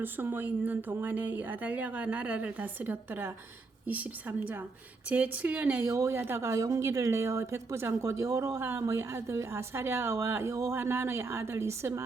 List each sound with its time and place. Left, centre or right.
0.0 s speech: right
5.8 s speech: right